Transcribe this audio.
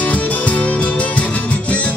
And you can't.